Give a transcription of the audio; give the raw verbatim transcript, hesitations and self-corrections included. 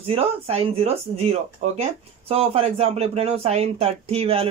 Zero sine zero zero. Okay, so for example ఇప్పుడు నేను sine thirty value.